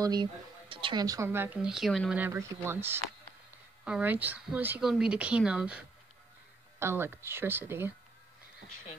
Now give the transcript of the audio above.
To transform back into human whenever he wants. Alright, what is he going to be the king of? Electricity. King.